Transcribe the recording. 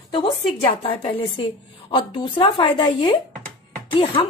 तो वो सिक जाता है पहले से। और दूसरा फायदा ये कि हम